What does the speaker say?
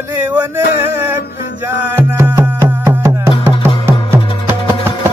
لیونیک جانان.